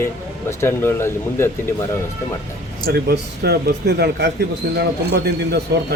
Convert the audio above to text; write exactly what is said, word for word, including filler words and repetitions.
Bus ಸ್ಟ್ಯಾಂಡ್ಗಳಲ್ಲಿ ಮುಂದೆ ತಿಂಡಿ ಮಾರೋ ವ್ಯವಸ್ಥೆ ಮಾಡ್ತಾರೆ. ಸರಿ, ಬಸ್ ಬಸ್ ನಿಲ್ದಾಣ, ಖಾಸಗಿ ಬಸ್ ನಿಲ್ದಾಣ ತುಂಬ ದಿನದಿಂದ ಸೋರ್ತಾ.